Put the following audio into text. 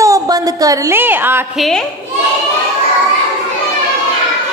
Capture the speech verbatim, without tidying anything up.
तो बंद कर ले आंखें।